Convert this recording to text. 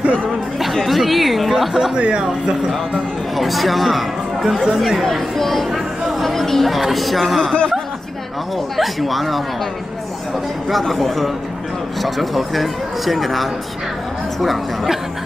不是依云吗？跟真的一样，好香啊！跟真的一样。好香啊！然后醒完了哈，不要大口喝，小舌头先给它出两下。